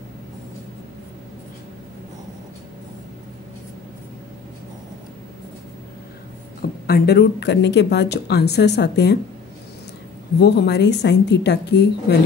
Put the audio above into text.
अब under root करने के बाद जो आंसर्स आते हैं वो हमारे साइन थीटा की वैल्यू।